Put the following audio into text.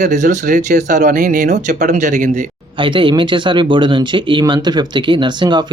Results release చేస్తారు అని నేను చెప్పడం జరిగింది. అయితే ఎంహెచ్ఎస్ఆర్బి బోర్డు నుంచి ఈ మంత్ 5కి నర్సింగ్.